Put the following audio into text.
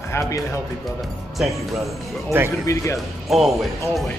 Happy and healthy, brother. Thank you, brother. We're always going to be together. Always. Always.